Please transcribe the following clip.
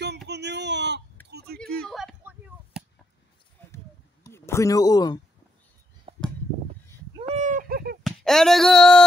Comme Bruno, hein. Trop du cul. Bruno O. Hein. Eh le go.